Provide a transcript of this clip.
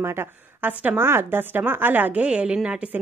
అష్టమ, అర్ధాష్టమ, అలాగే ఏలినాటి శని.